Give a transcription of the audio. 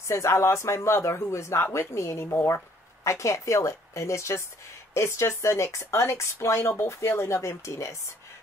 Since I lost my mother, who is not with me anymore, I can't feel it. And it's just an unexplainable feeling of emptiness.